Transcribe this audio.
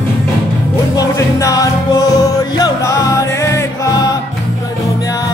Wunpawng shana shagu ရောက်လာတဲ့အခါ တော်များ။